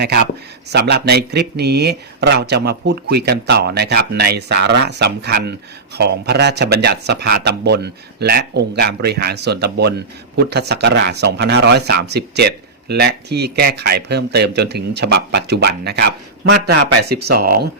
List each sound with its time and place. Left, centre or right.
0.0 s speech: right